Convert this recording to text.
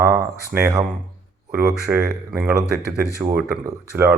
ആ സ്നേഹം ഒരുപക്ഷെ നിങ്ങളും തെറ്റിദ്ധരിച്ചു പോയിട്ടുണ്ട്. ചില.